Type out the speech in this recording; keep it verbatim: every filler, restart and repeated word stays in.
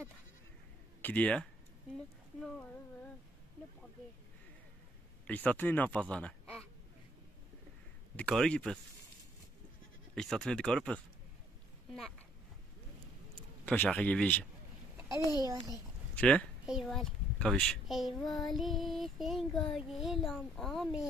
Kidiye? No no no. İsatını ne yapazana? Dikarı gibi pes. İsatını dikarı pes. Ne. Kaşakı gibi. Evet heyvali. Çe? Heyvali. Kaviş. Heyvali senga gilan ami.